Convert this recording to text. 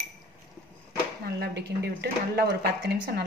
நல்லா அப்படி கிண்டி விட்டு நல்லா ஒரு 10 நிமிஷம்.